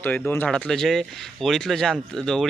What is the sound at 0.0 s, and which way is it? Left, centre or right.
Speech, left.